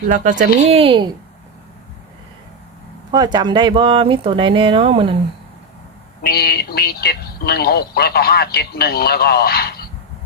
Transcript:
แล้วก็จะมี พ่อจำได้บ่มีตัวไหนแน่เนาะมื้อนั้น มี716แล้วก็571แล้วก็